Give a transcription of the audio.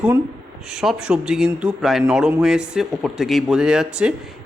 দেখুন, সব সবজি কিন্তু প্রায় নরম হয়ে এসছে, ওপর থেকেই বোঝা যাচ্ছে।